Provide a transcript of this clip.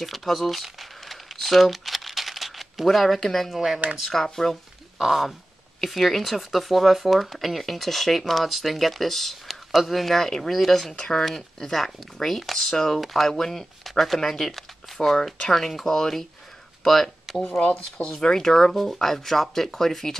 Different puzzles. So, would I recommend the Lan Lan Scopril? If you're into the 4x4 and you're into shape mods, then get this. Other than that, it really doesn't turn that great, so I wouldn't recommend it for turning quality. But overall, this puzzle is very durable. I've dropped it quite a few times.